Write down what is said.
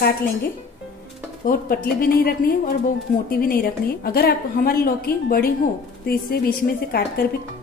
काट लेंगे। बहुत पतली भी नहीं रखनी है और बहुत मोटी भी नहीं रखनी है। अगर आप हमारी लौकी बड़ी हो तो इसे बीच में से काट कर भी।